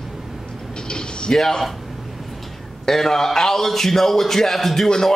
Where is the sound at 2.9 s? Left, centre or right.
Centre.